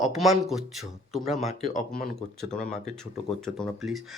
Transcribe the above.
অপমান করছো, তোমরা মাকে অপমান করছো, তোমরা মাকে ছোট করছো। তোমরা প্লিজ।